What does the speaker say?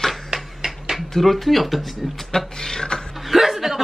들어올 틈이 없다 진짜. 그래서 내가.